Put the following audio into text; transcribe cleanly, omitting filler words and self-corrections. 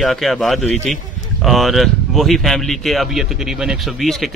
आके आबाद हुई थी और वही फैमिली के अब ये तकरीबन 120 के।